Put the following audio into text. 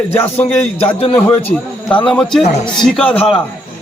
যার সঙ্গে যার জন্য হয়েছে তার নাম হচ্ছে শিকাধারা।